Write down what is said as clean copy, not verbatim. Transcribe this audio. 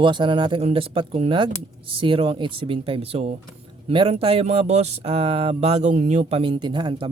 Bawasan na natin on the spot kung nag 0 ang 875. So, meron tayo mga boss, bagong new pamintin ha.